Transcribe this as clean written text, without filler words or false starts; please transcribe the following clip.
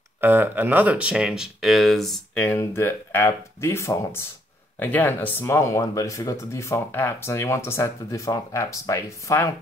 Another change is in the app defaults. Again, a small one, but if you go to default apps and you want to set the default apps by file